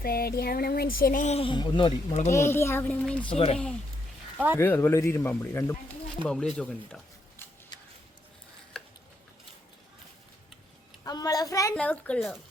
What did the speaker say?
പേടിയാവണ മനുഷ്യനെ. ഒന്ന് മതി, മുളകൊന്നും മതി. പേടിയാവണ മനുഷ്യനെ. അതുപോലെ ഒരു ഇരുമ്പാമ്പുളി, രണ്ടും ഇരുമ്പാമ്പുളി വെച്ച് നോക്കണ്ട. നമ്മളെ ഫ്രണ്ട് വെക്കുള്ളൂ.